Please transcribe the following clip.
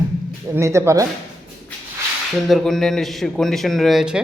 নিতে পারেন। সুন্দর কন্ডিশন রয়েছে।